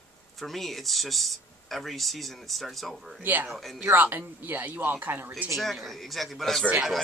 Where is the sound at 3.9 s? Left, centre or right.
Right.